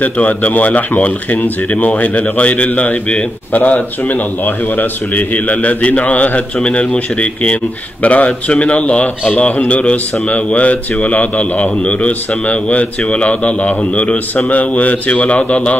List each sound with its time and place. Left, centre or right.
0.0 s speech: left